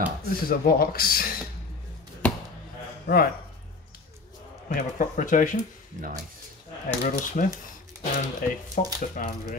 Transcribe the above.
This is a box. Right. We have a Crop Rotation. Nice. A Riddlesmith, and a Foxer Foundry.